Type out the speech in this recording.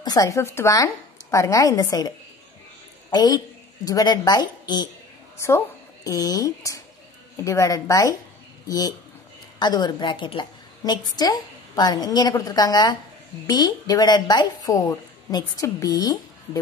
Sorry, fifth one பாருங்க, இந்த side 8 divided by A. So 8 divided by A, அது ஒரு பிராக்கெட்ல. நெக்ஸ்ட் பாருங்க, இங்க என்ன கொடுத்துருக்காங்க? B divided by 4. Next B.